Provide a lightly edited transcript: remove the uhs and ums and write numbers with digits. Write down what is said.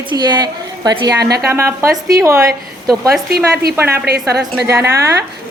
છીએ. પછી આ નકામા પસ્તી હોય તો પસ્તીમાંથી પણ આપણે સરસ મજાના.